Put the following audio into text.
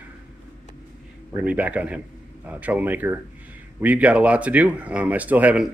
We're going to be back on him. Troublemaker. We've got a lot to do. I still haven't